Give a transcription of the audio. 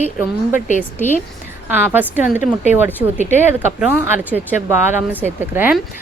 ரொம்ப tasty. First வந்துட்டு முட்டையை உடச்சி ஊற்றிட்டு அதுக்கப்புறம் அரைச்சி வச்ச பாதாமும் சேர்த்துக்கிறேன்.